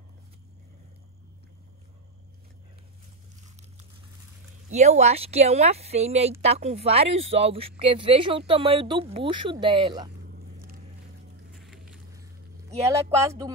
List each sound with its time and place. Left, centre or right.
4.6 s speech: centre
10.2 s vehicle: right
11.9 s a sound: centre